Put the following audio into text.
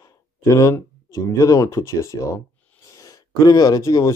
저는 정자동을 터치했어요. 그러면 아래쪽에.